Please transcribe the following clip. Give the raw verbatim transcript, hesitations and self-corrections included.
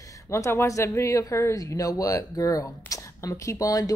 Once I watched that video of hers, you know what, girl, I'm gonna keep on doing.